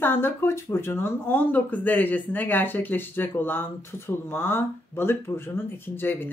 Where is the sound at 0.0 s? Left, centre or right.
Left.